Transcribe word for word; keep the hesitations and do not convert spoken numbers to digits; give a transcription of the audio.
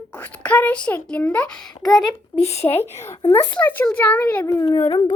Kare şeklinde garip bir şey. Nasıl açılacağını bile bilmiyorum.